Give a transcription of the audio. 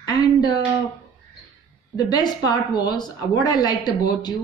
And the best part was, what I liked about you.